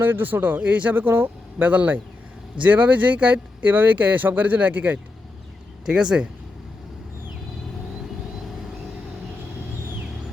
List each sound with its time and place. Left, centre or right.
0.0 s speech: right
5.8 s speech: centre